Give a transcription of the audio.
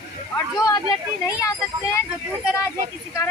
और जो अभ्यर्थी नहीं आ सकते हैं, जो दूर दराज है किसी कारण।